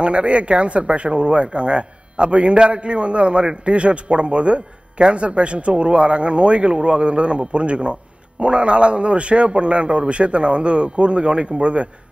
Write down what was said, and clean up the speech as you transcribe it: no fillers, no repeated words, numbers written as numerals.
அங்கே நிறைய cancer patient உருவாயிருக்காங்க. அப்போ இன்டைரக்ட்லி வந்து அந்த மாதிரி டிஷர்ட்ஸ் போடும்போது கேன்சர் பேஷண்ட்ஸும் உருவாகிறாங்க, நோய்கள் உருவாகுதுன்றதை நம்ம புரிஞ்சுக்கணும். மூணாவது நாலாவது வந்து ஒரு ஷேவ் பண்ணலன்ற ஒரு விஷயத்தை நான் வந்து கூர்ந்து கவனிக்கும் பொழுது